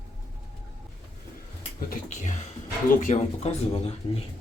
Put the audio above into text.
Отакі. Лук я вам показувала? Ні.